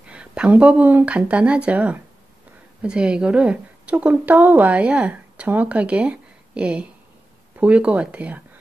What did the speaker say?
방법은 간단하죠. 제가 이거를 조금 떠와야 정확하게 보일 것 같아요.